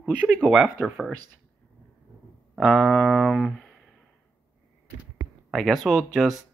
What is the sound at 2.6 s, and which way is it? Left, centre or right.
Speech, centre.